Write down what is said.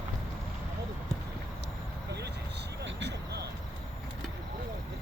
이러지 씨발 눈치 없나?